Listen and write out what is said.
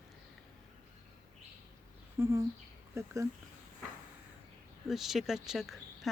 Bakın. Bu çiçek açacak.